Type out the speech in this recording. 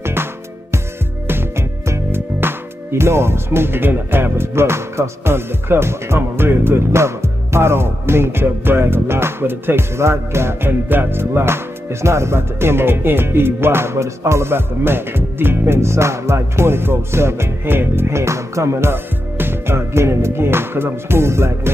You know I'm smoother than the average brother, 'cause undercover, I'm a real good lover. I don't mean to brag a lot, but it takes what I got, and that's a lot. It's not about the M-O-N-E-Y, but it's all about the Mac deep inside, like 24/7, hand in hand. I'm coming up again and again, 'cause I'm a smooth black man.